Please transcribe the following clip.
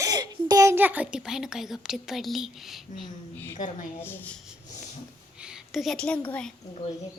Danger होती पाय ना, काय गपचीत पडली. गरमाई आली. तू घेतल्या ना गोळ्या? गोळी घेतली.